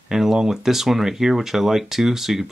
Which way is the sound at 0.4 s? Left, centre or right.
Centre.